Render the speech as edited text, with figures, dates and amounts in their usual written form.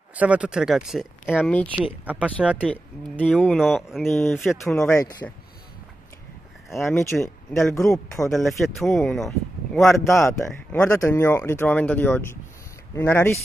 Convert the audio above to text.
Salve a tutti ragazzi e amici appassionati di Fiat Uno vecchie, e amici del gruppo delle Fiat Uno. Guardate, guardate il mio ritrovamento di oggi, una rarissima.